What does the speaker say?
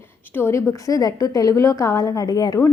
Story books that తెలుగులో కావాలని అడిగారు.